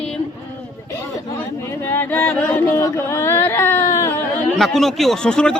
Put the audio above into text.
না কোনো কি শ্বশুর বাড়িতে?